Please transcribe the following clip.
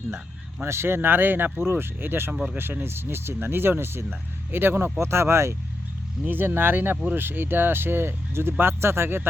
না, মানে সে নারী না পুরুষ এটা সম্পর্কে সে নিশ্চিত না, নিজেও নিশ্চিত না। এটা কোনো কথা ভাই? নিজে নারী না পুরুষ এটা সে যদি বাচ্চা থাকে।